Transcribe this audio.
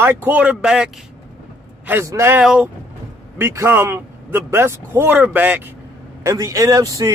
My quarterback has now become the best quarterback in the NFC.